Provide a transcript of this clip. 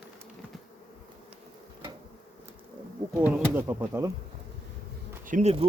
Bu kovanımızı da kapatalım. Şimdi bu